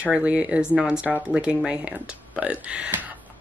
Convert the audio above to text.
Charlie is nonstop licking my hand, but